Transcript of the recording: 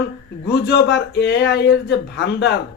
গুজব আর এআই এর যে ভান্ডার।